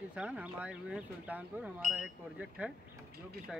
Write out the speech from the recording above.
किसान हम आए हुए हैं सुल्तानपुर। हमारा एक प्रोजेक्ट है जो कि।